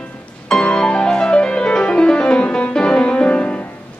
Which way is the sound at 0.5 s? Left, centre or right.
Centre.